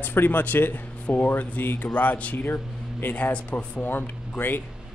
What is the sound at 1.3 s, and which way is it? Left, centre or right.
Speech, left.